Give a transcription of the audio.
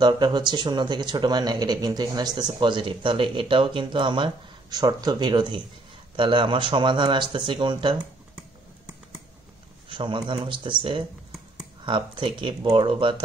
দরকার হচ্ছে শূন্য থেকে ছোট মানে নেগেটিভ, কিন্তু এখানে আসতেছে পজিটিভ, তাহলে এটাও কিন্তু আমার শর্ত বিরোধী। তাহলে আমার সমাধান আসতেছে কোনটা? সমাধান আসতেছে হাফ থেকে বড় বা।